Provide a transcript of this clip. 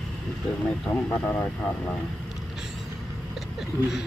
ទៅមិនធំបាត់អរយផតឡើយ។